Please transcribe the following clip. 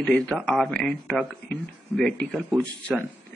Raise the arm and trunk in vertical position.